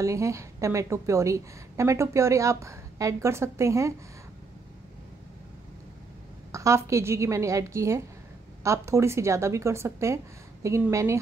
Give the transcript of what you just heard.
हैं tomato puree. Tomato puree आप add कर सकते हैं, ½ kg की मैंने ऐड की है, आप थोड़ी सी ज़्यादा भी कर सकते हैं, लेकिन मैंने